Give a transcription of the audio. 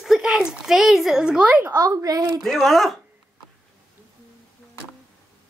Look at his face, it's going all red. No water.